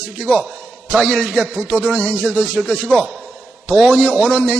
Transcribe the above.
있을 거고 자기를 이렇게 북돋우는 현실도 있을 것이고 돈이 오는.